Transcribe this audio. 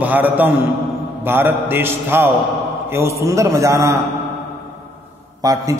ભારતમ, ભારત દેશ થાવ, એવો સુંદર મજાના પાઠની.